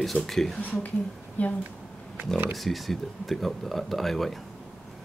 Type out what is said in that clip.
It's okay. It's okay. Yeah. Now I see that take out the eye white.